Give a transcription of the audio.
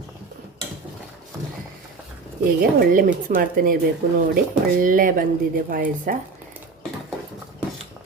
ಹೀಗೆ ಒಳ್ಳೆ ಮಿಕ್ಸ್ ಮಾಡ್ತಾನೆ ಇರಬೇಕು. ನೋಡಿ, ಒಳ್ಳೆ ಬಂದಿದೆ ಪಾಯಸ.